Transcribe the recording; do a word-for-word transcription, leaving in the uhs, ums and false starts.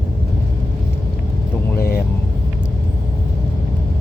โรงแรม